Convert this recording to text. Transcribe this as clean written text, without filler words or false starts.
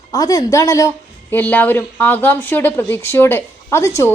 അതെന്താണല്ലോ? എല്ലാവരും ആകാംക്ഷയോടെ പ്രതീക്ഷയോടെ അത്.